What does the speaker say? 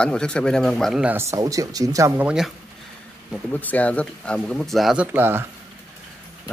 Bán của chiếc xe bên em đang bán là 6.900.000 các bác nhé. Một cái mức xe rất một cái mức giá rất là.